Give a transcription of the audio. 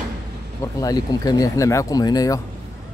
تبارك الله عليكم كاملين، حنا معاكم هنايا.